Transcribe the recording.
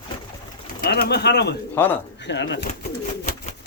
Ana mı hana mı? Hana. Ana.